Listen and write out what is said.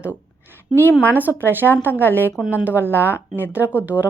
నీ మనసు ప్రశాంతంగా లేకున్నందువల్ల నిద్రకు దూరం.